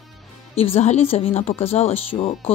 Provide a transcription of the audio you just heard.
І взагалі ця війна показала, що